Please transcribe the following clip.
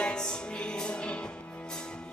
It's real.